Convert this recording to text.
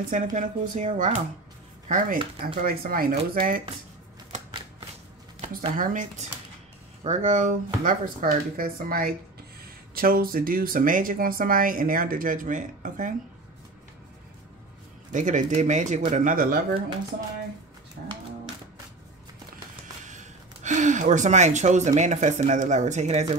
Ten of Pentacles here. Wow. Hermit. I feel like somebody knows that. What's the Hermit? Virgo. Lover's card, because somebody chose to do some magic on somebody and they're under judgment. Okay. They could have did magic with another lover on somebody. Child. Or somebody chose to manifest another lover. Take it as it